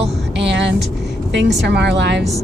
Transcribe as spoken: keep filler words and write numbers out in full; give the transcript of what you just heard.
And things from our lives.